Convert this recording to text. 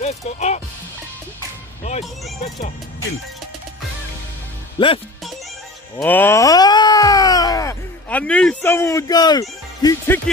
Let's go up. Nice, better. In. Left. Oh! I knew someone would go. Keep ticking.